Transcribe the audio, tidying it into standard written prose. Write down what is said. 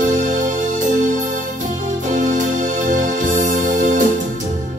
(no speech)